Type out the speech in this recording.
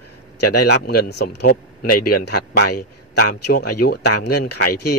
จะได้รับเงินสมทบในเดือนถัดไปตามช่วงอายุตามเงื่อนไขที่